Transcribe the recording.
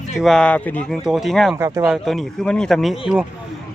ถือว่าเป็นอีกหนึ่งตัวที่งามครับ แต่ว่าตัวนี้คือมันมีตำหนิอยู่